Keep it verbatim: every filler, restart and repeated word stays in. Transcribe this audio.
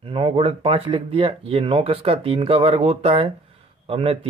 नौ गुणित पाँच लिख दिया। ये नौ किसका, तीन का वर्ग होता है, तो हमने तीन।